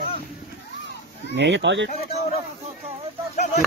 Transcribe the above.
Nè, tao chứ.